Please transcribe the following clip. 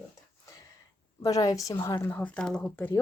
Бажаю всім гарного вдалого періоду.